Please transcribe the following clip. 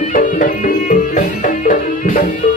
(no speech)